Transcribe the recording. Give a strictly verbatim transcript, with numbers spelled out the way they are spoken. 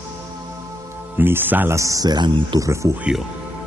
Mis alas serán tu refugio.